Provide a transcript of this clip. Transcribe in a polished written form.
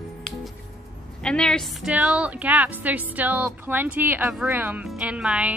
And there's still gaps. There's still plenty of room in my